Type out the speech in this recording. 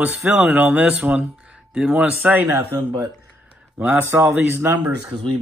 Was feeling it on this one. Didn't want to say nothing, but when I saw these numbers, because we've